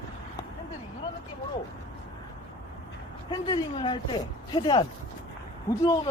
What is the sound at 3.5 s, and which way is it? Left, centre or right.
A man's voice, centre.